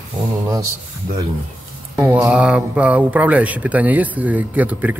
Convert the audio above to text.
Он у нас дальний. Ну, а управляющее питание есть? Эту